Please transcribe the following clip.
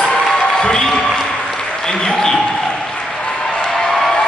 Kuri and Yuki.